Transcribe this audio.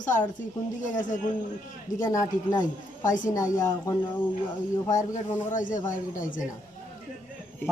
ছাড়ছি, কোন দিকে গেছে কোন দিকে না ঠিক নাই, পাইছি না। ইয়া এখন fire brigade phone করা হয়েছে, ফায়ার ব্রিগেড আইছে না।